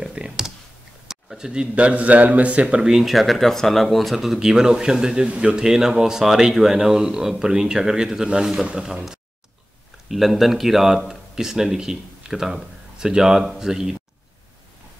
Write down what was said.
कहते हैं। अच्छा जी, दर्ज ज़ैल में से परवीन शाकिर का अफसाना कौन सा? तो गिवन ऑप्शन थे जो थे ना वो सारे जो है ना उन परवीन शाकिर के थे, तो नन बनता था आंसर। लंदन की रात किसने लिखी किताब? सजाद ज़हीर।